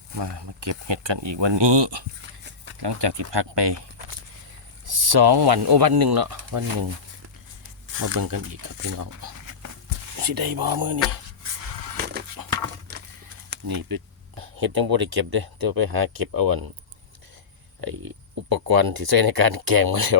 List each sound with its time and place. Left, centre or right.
0.2 s speech: right
4.9 s speech: right
7.9 s speech: right
9.0 s a sound: right
10.2 s speech: right
11.9 s a sound: centre
12.9 s horse: centre
13.7 s speech: right
17.7 s speech: right